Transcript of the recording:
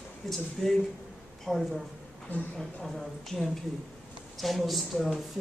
It's a big part of our GNP. It's almost